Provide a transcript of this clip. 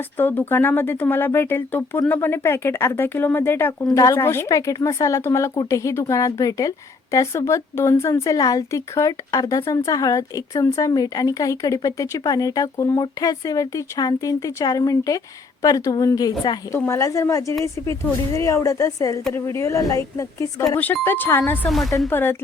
असतो, दुकानामध्ये तुम्हाला भेटेल, तो पूर्णपणे पॅकेट अर्धा किलोमध्ये टाकून दाल गोश्त पॅकेट मसाला तुम्हाला कुठेही दुकानात भेटेल. त्यासोबत 2 चमचे लाल तिखट, अर्धा चमचा हळद, 1 चमचा मीठ आणि काही कढीपत्त्याची पाने टाकून मोठ्या आचेवरती छान 3 ते 4 मिनिटे परतवून घ्यायचं आहे. तुम्हाला जर माझी रेसिपी थोडी जरी आवडत असेल तर व्हिडिओला लाईक नक्कीच करा. बघू शकता, छान असं मटण परतलं.